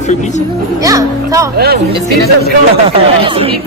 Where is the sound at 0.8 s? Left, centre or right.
Centre.